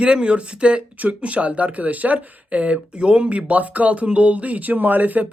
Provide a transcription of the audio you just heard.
Giremiyor. Site çökmüş halde arkadaşlar. Yoğun bir baskı altında olduğu için maalesef.